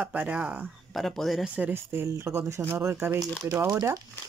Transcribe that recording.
Para poder hacer el recondicionador del cabello, pero ahora